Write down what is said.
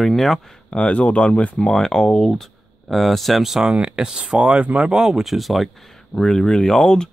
Now is all done with my old Samsung S5 mobile, which is like really, really old.